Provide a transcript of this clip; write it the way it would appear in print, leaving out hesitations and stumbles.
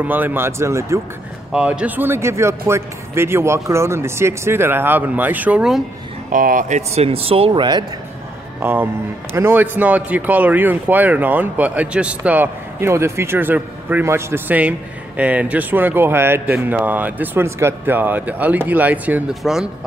From LA Mazda and Leduc. Just want to give you a quick video walk around on the CX-3 that I have in my showroom. It's in Soul Red. I know it's not the color you inquired on, but I just, you know, the features are pretty much the same. And just want to go ahead and this one's got the LED lights here in the front.